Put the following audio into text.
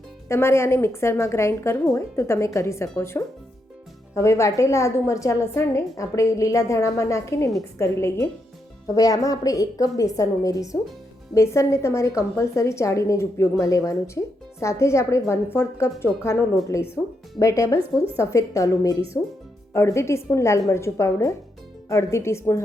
તમારે આને મિક્સરમાં ગ્રાઇન્ડ કરવું હોય તો તમે કરી શકો છો. હવે વાટેલા આદુ, મરચાં, લસણને આપણે લીલા ધાણામાં નાખીને મિક્સ કરી લઈએ. હવે આમાં આપણે 1 કપ બેસન ઉમેરીશું. બેસનને તમારે કમ્પલસરી ચાળીને જ ઉપયોગમાં લેવાનું છે. સાથે જ આપણે 1/4 કપ ચોખાનો લોટ લઈશું. 2 ટેબલ સ્પૂન સફેદ તલ ઉમેરીશું. અડધી ટીસ્પૂન લાલ મરચું પાવડર, અડધી ટીસ્પૂન.